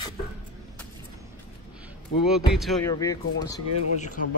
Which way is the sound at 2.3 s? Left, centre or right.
Centre.